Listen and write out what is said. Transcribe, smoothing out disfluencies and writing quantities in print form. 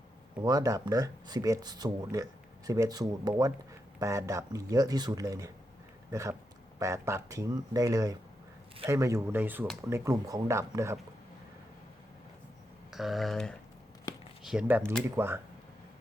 ผมว่าดับนะ 11 สูตรเนี่ย 11 สูตรบอกว่า 8 ดับนี่เยอะที่สุดเลยเนี่ย นะครับ 8 ตัดทิ้งได้เลย ให้มาอยู่ในส่วนในกลุ่มของดับนะครับ เขียนแบบนี้ดีกว่า